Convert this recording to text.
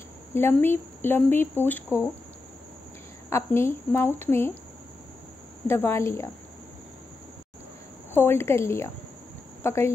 लंबी लंबी पूंछ को अपने माउथ में दबा लिया, होल्ड कर लिया, पकड़।